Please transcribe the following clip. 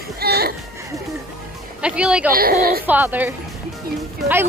I feel like a whole father. I